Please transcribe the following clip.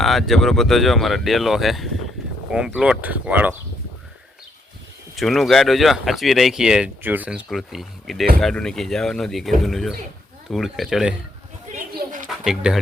આ જબરો બધો જો અમારો ડેલો હે, કોમ્પ્લોટ વાળો જૂનું ગાડું જો સાચવી રાખીએ ચૂર સંસ્કૃતિ કે ગાડું ને ક્યાંય જવા ન દે. કીધું જો ધૂળ ચડે એક.